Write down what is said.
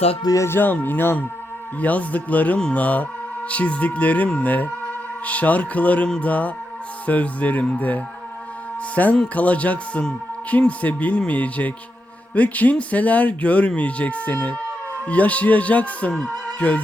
Saklayacağım inan, yazdıklarımla, çizdiklerimle, şarkılarımda, sözlerimde. Sen kalacaksın, kimse bilmeyecek ve kimseler görmeyecek seni. Yaşayacaksın göz.